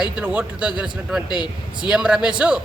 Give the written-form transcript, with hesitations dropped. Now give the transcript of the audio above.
రైతుల ఓట్లతో గెలిచినటువంటి సీఎం రమేష్.